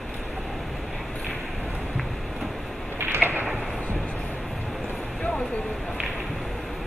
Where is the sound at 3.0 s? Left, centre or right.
Right.